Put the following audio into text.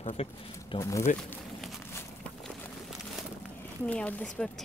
Perfect. Don't move it. Nailed this whip.